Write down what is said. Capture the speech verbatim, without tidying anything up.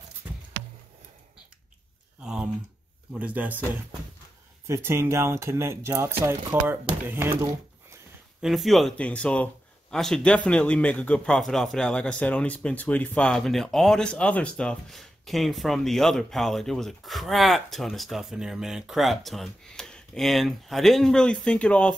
Um, what does that say? fifteen gallon Connect job site cart with the handle and a few other things. So I should definitely make a good profit off of that. Like I said, I only spent two eighty-five, and then all this other stuff came from the other pallet. There was a crap ton of stuff in there, man. Crap ton. And I didn't really think it all